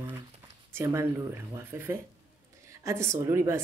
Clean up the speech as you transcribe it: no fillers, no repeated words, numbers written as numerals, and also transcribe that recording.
Tí wọ́n bá ń lo ìràwọ̀ afẹ́fẹ́. A ti sọ̀rọ̀ lórí bá a.